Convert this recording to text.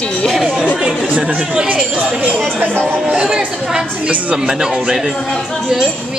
This is a minute already. Yeah.